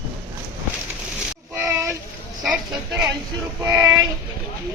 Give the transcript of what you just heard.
रुपये, 60, 70, 80 रुपये.